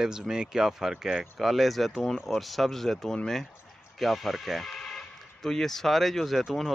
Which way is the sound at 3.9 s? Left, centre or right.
Centre.